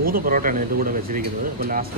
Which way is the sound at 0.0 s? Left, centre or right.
Right.